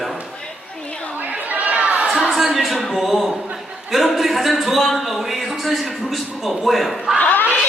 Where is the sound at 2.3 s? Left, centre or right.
Centre.